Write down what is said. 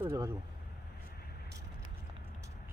떨어져가지고.